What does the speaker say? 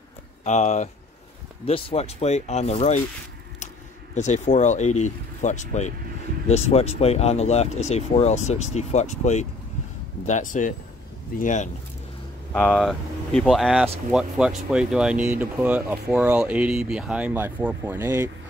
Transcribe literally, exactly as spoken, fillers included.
Uh, this flex plate on the right is a four L eighty flex plate. This flex plate on the left is a four L sixty flex plate. That's it, the end. Uh, people ask, what flex plate do I need to put a four L eighty behind my four point eight?